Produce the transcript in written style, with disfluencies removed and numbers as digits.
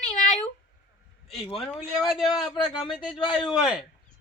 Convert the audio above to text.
નહીં વાયું. ઈવોનું લેવા દેવા, આપણે ગમે તે જ વાયું હોય.